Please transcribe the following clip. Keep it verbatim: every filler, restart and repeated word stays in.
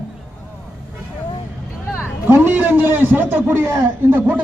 கண்ணீர் அஞ்சலி செலுத்தக்கூடிய இந்த கூட்ட.